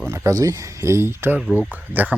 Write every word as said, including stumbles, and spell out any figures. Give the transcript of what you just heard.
না। কাজেই এইটার রোগ দেখা।